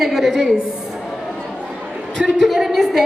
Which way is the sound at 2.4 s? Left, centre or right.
Centre.